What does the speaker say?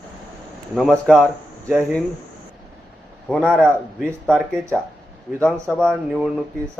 नमस्कार, जय हिंद. होणाऱ्या 20 तारखेच्या विधानसभा निवडणुकीसाठी.